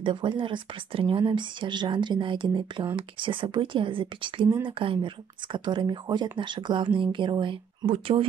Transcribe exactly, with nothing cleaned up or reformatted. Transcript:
Довольно распространенном сейчас жанре найденной пленки. Все события запечатлены на камеры, с которыми ходят наши главные герои. Будьте уверены,